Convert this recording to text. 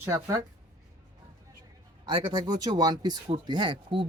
আপনার আরেকটা থাকবে হচ্ছে ওয়ান পিস কুর্তি। হ্যাঁ, খুবই।